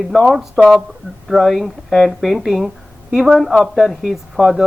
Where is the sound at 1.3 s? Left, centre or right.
Centre.